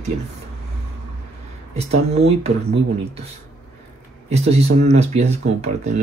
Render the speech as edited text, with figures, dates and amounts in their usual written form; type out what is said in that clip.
Tienen. Están muy, pero muy bonitos. Estos sí son unas piezas como para tener.